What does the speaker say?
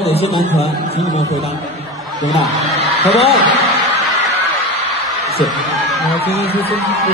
哪些男团？请你们回答，回答，好不好？谢谢。好，今天是。